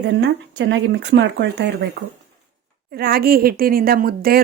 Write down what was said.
ಇದನ್ನು ಚೆನ್ನಾಗಿ ಮಿಕ್ಸ್ ಮಾಡ್ಕೊಳ್ತಾ ಇರಬೇಕು. ರಾಗಿ ಹಿಟ್ಟಿನಿಂದ ಮುದ್ದೆ.